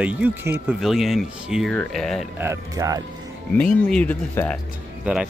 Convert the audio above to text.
The UK Pavilion here at Epcot, mainly due to the fact that I